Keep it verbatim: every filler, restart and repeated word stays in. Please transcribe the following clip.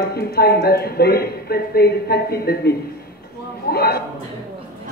Team Time Met Made Fat Fade Pet Pit Let Me.